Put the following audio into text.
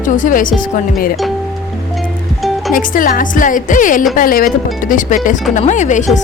చూసి వేసేసుకోండి మీరే. నెక్స్ట్ లాస్ట్లో అయితే ఎల్లిపాయలు ఏవైతే పొట్టు తీసి పెట్టేసుకున్నామో ఇవి.